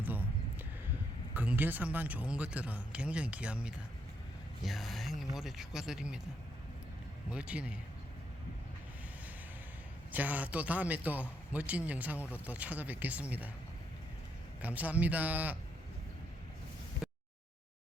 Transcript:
금계산반 좋은 것들은 굉장히 귀합니다. 야, 형님 올해 축하드립니다. 멋지네. 자, 또 다음에 또 멋진 영상으로 또 찾아뵙겠습니다. 감사합니다.